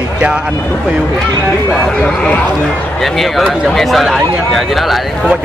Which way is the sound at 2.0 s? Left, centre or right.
Centre.